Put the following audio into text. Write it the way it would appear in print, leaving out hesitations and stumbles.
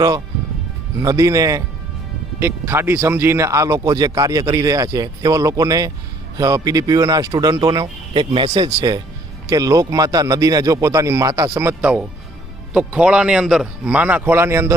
નદીને એક ખાડી સમજીને આ લોકો જે કાર્ય કરી રહ્યા છે, તેવા લોકોને પીડીપીયુના સ્ટુડન્ટોનો એક મેસેજ છે કે લોકમાતા નદીને જો પોતાની માતા સમજતા હો તો ખોળાની અંદર, માના ખોળાની અંદર.